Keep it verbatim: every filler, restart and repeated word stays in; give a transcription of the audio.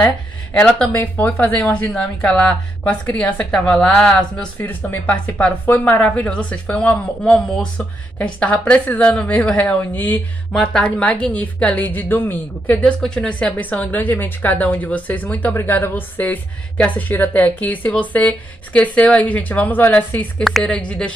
Ela também foi fazer uma dinâmica lá com as crianças que estavam lá, os meus filhos também participaram, foi maravilhoso, ou seja, foi um, um almoço que a gente estava precisando mesmo reunir, uma tarde magnífica ali de domingo. Que Deus continue se abençoando grandemente cada um de vocês. Muito obrigada a vocês que assistiram até aqui. Se você esqueceu aí, gente, vamos olhar se esqueceram aí de deixar